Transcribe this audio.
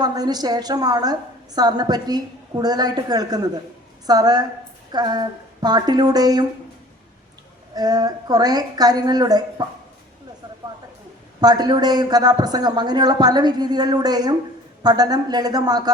വന്നതിന് ശേഷമാണ് സാറിനെ പറ്റി കൂടുതലായിട്ട് കേൾക്കുന്നത്. സാറ് പാട്ടിലൂടെയും കുറേ കാര്യങ്ങളിലൂടെ, പാട്ടിലൂടെയും കഥാപ്രസംഗം അങ്ങനെയുള്ള പല രീതികളിലൂടെയും പഠനം ലളിതമാക്കാൻ.